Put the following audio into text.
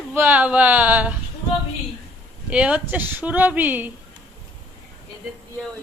বাবা, সুরভি, এ হচ্ছে সুরভি। এদের দিয়ে।